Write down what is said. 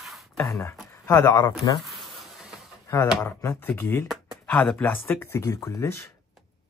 هنا هذا عرفنا، هذا عرفنا ثقيل، هذا بلاستيك ثقيل كلش.